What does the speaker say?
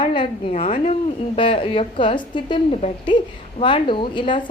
వాళ్ళ జ్ఞానం యొక్క స్థితుల్ని బట్టి వాళ్ళు ఇలా.